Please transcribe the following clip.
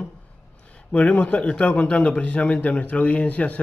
Bueno, hemos estado contando precisamente a nuestra audiencia.